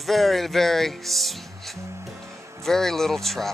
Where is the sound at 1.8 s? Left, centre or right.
Right.